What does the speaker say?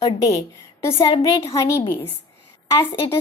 A day to celebrate honeybees, as it is.